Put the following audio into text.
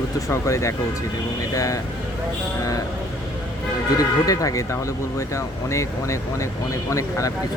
গুরুত্ব সহকারে দেখা উচিত এবং এটা যদি ঘটে থাকে তাহলে বলবো এটা অনেক অনেক অনেক অনেক অনেক খারাপ কিছু।